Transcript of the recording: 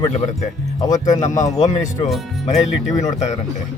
ಬರುತ್ತೆ. ಅವತ್ತು ನಮ್ಮ ಹೋಮ್ ಮಿನಿಸ್ಟ್ರು ಮನೆಯಲ್ಲಿ ಟಿವಿ ನೋಡ್ತಾ ಇದಾರಂತೆ.